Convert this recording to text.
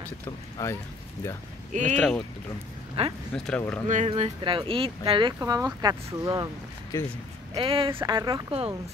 Ah, ya. No es trago, ramen. ¿Ah? No es trago, ramen. No es trago. Y tal vez comamos katsudon. ¿Qué es eso? Es arroz con